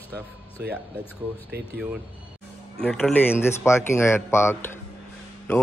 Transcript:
Stuff. So yeah, let's go, stay tuned. Literally in this parking I had parked. No.